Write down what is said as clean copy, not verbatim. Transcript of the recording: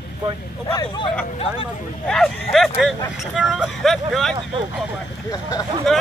Gbɔnyi.